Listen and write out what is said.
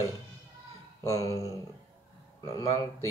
Còn nó mang.